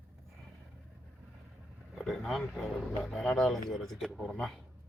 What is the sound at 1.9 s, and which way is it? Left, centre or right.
Speech, centre.